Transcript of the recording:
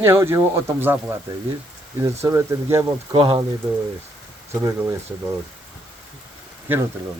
Nie chodziło o tą zapłatę, wiesz? I co by ten Giewont kochany był, co by go jeszcze do kielo tego.